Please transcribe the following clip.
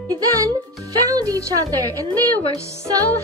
They then found each other and they were so